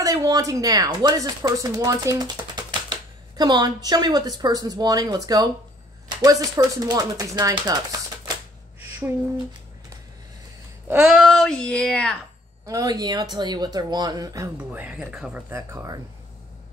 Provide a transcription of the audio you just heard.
Are they wanting now? What is this person wanting? Come on, show me what this person's wanting. Let's go. What is this person wanting with these 9 cups? Swing. Oh, yeah. Oh, yeah, I'll tell you what they're wanting. Oh, boy, I got to cover up that card.